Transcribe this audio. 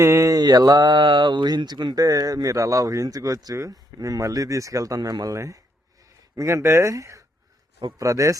ఎలా ఊహించుకుంటే మీరు అలా ఊహించుకోవచ్చు. నేను మళ్ళీ తీసుకెళ్తాను మిమ్మల్ని, ఎందుకంటే ఒక ప్రదేశం.